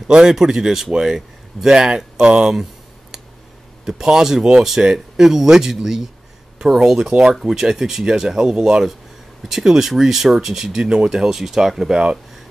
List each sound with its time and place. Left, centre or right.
0.1 s speech: centre
3.8 s speech: centre
7.4 s speech: centre
11.9 s speech: right